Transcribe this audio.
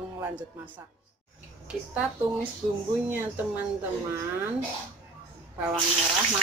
lanjut masak. Kita tumis bumbunya teman-teman. Bawang merah.